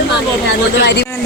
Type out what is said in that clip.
വാങ്ങിയിട്ടാ.